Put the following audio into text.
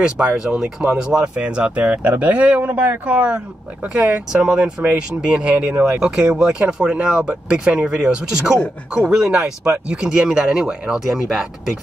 Serious buyers only. Come on, there's a lot of fans out there that'll be like, hey, I want to buy your car. I'm like, okay, send them all the information, being handy, and they're like, okay, well, I can't afford it now, but big fan of your videos, which is cool, cool, really nice, but you can DM me that anyway, and I'll DM you back. Big